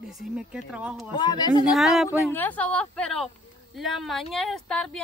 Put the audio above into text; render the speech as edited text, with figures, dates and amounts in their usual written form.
Decime qué trabajo va a hacer. O a veces no está uno Nada, pues. en eso vos, pero la maña es estar bien.